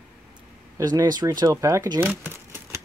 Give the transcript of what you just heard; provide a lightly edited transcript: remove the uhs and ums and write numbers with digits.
There's nice retail packaging.